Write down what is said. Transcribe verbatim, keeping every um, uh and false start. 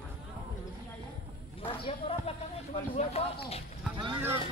Siap orang belakangnya cuma dua kok.